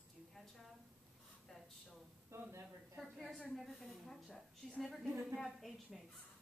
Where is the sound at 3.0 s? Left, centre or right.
Centre.